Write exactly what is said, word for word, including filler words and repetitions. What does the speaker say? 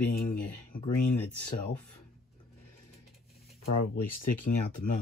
Being green itself, probably sticking out the most.